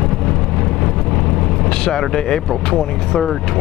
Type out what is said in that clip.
Saturday, April 23rd,